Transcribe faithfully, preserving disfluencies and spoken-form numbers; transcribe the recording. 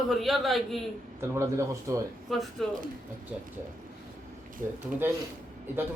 হরিয়া যায় কি। তেল ভরা দিলে কষ্ট হয়। কষ্ট। আচ্ছা আচ্ছা, তে তুমি তাই এটা তুমি।